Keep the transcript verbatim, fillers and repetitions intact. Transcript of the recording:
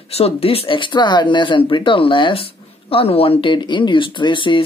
So this extra hardness and brittleness, unwanted induced stresses.